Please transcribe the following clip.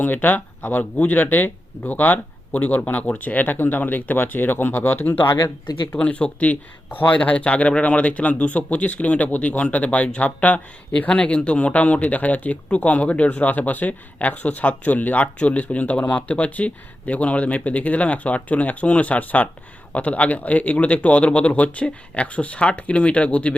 এটা আবার গুজরাটে ঢোকার পরিকল্পনা করছে। এটা কিন্তু আমরা দেখতে পাচ্ছি এরকমভাবে। অত কিন্তু আগের থেকে একটুখানি শক্তি ক্ষয় দেখা যাচ্ছে। আগের আপডেট আমরা দেখছিলাম 225 কিলোমিটার প্রতি ঘন্টাতে বায়ুর ঝাপটা, এখানে কিন্তু মোটামুটি দেখা যাচ্ছে একটু কম হবে, 150-র আশেপাশে 147, 48 পর্যন্ত আমরা মাপতে পারছি। দেখুন, আমরা মেপে দেখিয়ে দিলাম 148, 159, 60, অর্থাৎ আগে এগুলোতে একটু অদল বদল হচ্ছে। 160 কিলোমিটার গতি।